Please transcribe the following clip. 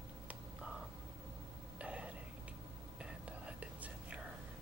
Um, a headache, and uh, it's in your.